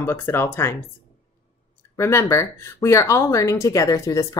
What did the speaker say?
Chromebooks at all times. Remember, we are all learning together through this